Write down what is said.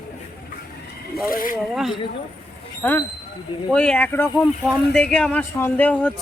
বাবা রে বাবা। হ্যাঁ, ওই একরকম ফর্ম দেখে আমার সন্দেহ হচ্ছে।